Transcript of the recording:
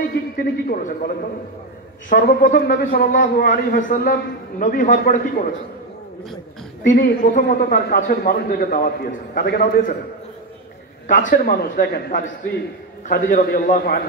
তিনি কি করেছেন বলেন তো? সর্বপ্রথম নবী সাল্লাল্লাহু আলাইহি ওয়াসাল্লাম নবী হওয়ার পরে কি করেছেন? তিনি প্রথমত তার কাছের মানুষদেরকে দাওয়াত দিয়েছেন। কাদেরকে দাওয়াত দিয়েছেন? কাছের মানুষ। দেখেন, তার স্ত্রী খাদিজা রাদিয়াল্লাহু আনহা।